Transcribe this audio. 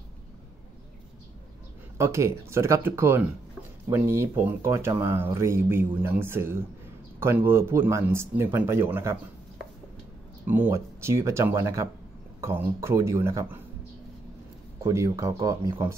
โอเค สวัสดีครับทุกคน วันนี้ผมก็จะมารีวิวหนังสือ Conver พูดมัน 1,000 ประโยคนะครับ หมวดชีวิตประจำวันนะครับ ของครูดิวนะครับ ครูดิวเขาก็มีความ